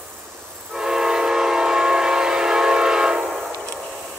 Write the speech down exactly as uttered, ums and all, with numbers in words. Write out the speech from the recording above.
(no speech)